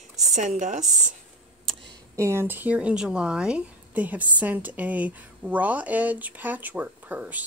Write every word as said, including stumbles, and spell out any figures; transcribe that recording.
Send us. And here in July, they have sent a raw edge patchwork purse.